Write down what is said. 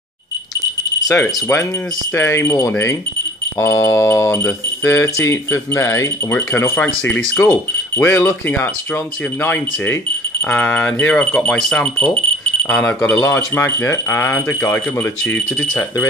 So it's Wednesday morning on the 13th of May, and we're at Colonel Frank Selee School. We're looking at strontium-90, and here I've got my sample, and I've got a large magnet and a Geiger-Muller tube to detect the